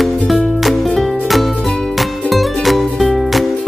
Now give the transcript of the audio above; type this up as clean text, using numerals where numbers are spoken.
(no speech)